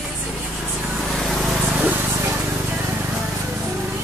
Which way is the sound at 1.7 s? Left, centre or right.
Right.